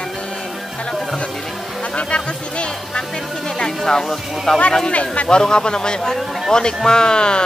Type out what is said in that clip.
Kalau Ntar ke sini. Nanti ntar ke sini, mampir sini lagi. Insya Allah 10 tahun lagi kali. Warung apa namanya? Oh, Nikmat.